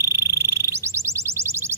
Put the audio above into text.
(no speech)